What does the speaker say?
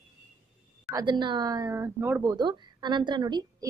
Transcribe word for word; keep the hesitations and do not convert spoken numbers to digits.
ಅದನ್ನು ನೋಡ್ಬೋದು. ಆನಂತರ ನೋಡಿ.